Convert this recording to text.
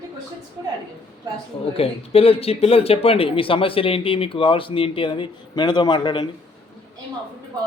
Questions కూడా అడిగాను class. Okay, పిల్లలు చెప్పండి, మీ సమస్యలు ఏంటి, మీకు కావాల్సింది ఏంటి అనేది మేడంతో మాట్లాడండి. ఏమో ఫుడ్.